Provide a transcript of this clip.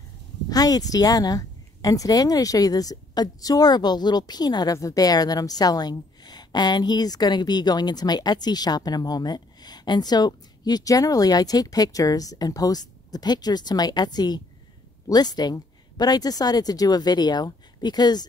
Hi, it's Deanna, and today I'm going to show you this adorable little peanut of a bear that I'm selling, and he's going to be going into my Etsy shop in a moment. And so generally I take pictures and post the pictures to my Etsy listing, but I decided to do a video because